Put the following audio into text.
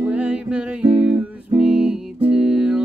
Well, you better use me till.